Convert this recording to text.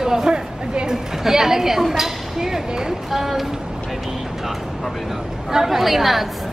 Again. Yeah, again. Come back here again. Maybe not. Probably not. Probably not.